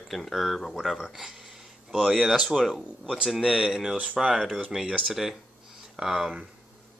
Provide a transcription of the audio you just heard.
And herb or whatever. But yeah, that's what's in there, and it was fried. It was made yesterday.